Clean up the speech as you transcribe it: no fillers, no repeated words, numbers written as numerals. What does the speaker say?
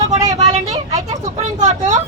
కూడా ఇవ్వాలండి. అయితే సుప్రీంకోర్టు.